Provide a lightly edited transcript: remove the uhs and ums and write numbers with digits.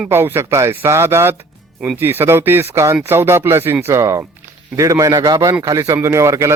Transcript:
पाहू शकताय, 6 दात, उंची 37, कान 14+ इंच, 1.5 महिना गाभण, खाली समजून व्यवहार केला.